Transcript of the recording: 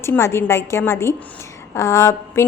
മതി, ഉണ്ടാക്കിയാൽ മതി. പിന്നെ.